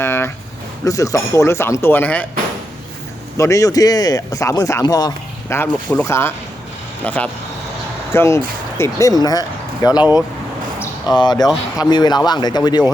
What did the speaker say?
รู้สึก 2 ตัวหรือ 3 ตัวนะฮะ ตัวนี้อยู่ที่ 33,000พอนะครับคุณลูกค้า นะครับ เครื่องติดนิ่มนะฮะ เดี๋ยวเรา เดี๋ยวถ้ามีเวลาว่างเดี๋ยวจะวิดีโอ